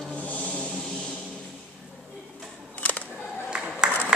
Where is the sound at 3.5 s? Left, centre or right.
Centre.